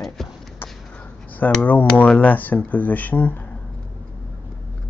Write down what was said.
So we're all more or less in position.